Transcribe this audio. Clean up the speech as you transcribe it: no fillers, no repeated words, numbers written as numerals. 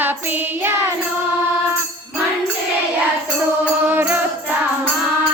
ಪಿಯನು ಮಂಡೆಯ ತೋರುತ್ತ.